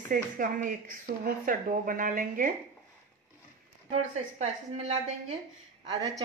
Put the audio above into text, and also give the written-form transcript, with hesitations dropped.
इससे इसका हम एक स्मूथ सा डो बना लेंगे। थोड़ा सा स्पाइसेस मिला देंगे, आधा।